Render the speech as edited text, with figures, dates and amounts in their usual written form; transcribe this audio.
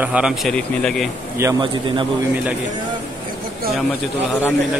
हरम शरीफ में लगे या मस्जिद नबवी में लगे या मस्जिदुल हराम में लगे।